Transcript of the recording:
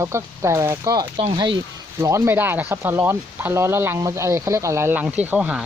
แต่ก็ต้องให้ร้อนไม่ได้นะครับ ถ้าร้อนแล้วรังมันเขาเรียกอะไรรังที่เขาหา